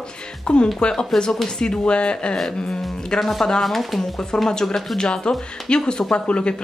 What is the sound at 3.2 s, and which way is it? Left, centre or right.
Speech, centre.